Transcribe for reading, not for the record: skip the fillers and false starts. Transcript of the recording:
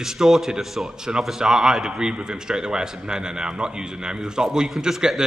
Distorted as such. And obviously I'd agreed with him straight away. I said, no, no, no, I'm not using them. He was like, well, you can just get